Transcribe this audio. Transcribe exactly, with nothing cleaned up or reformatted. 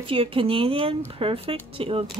If you're Canadian, perfect. It'll